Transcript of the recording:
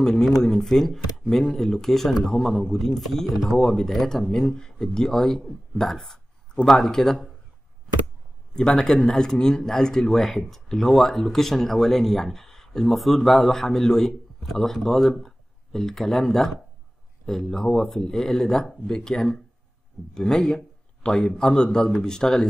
ال memory من فين؟ من ال location اللي هم موجودين فيه، اللي هو بداية من ال DI ب 1000. وبعد كده يبقى أنا كده نقلت مين؟ نقلت الواحد اللي هو ال location الأولاني. يعني المفروض بقى أروح اعمل له إيه؟ أروح ضارب الكلام ده اللي هو في ال AL ده بكام؟ ب 100. طيب أمر الضرب بيشتغل.